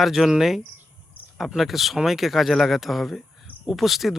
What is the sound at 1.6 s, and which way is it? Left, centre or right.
A man's voice, centre.